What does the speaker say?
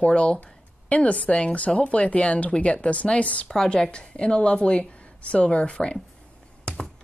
Portal in this thing. So hopefully at the end we get this nice project in a lovely silver frame.